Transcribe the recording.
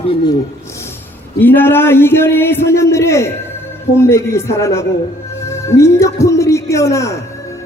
이 나라 이견의 선현들의 혼백이 살아나고 민족혼들이 깨어나.